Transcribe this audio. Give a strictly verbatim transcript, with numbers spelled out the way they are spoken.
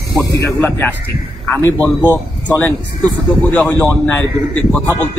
পত্রিকাগুলোতে আসছে। আমি বলবো চলেন ছোট ছোট করে হইলে অন্যায়ের বিরুদ্ধে কথা বলতে।